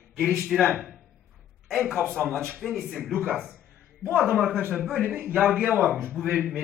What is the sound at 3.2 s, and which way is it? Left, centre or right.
A man's voice, right.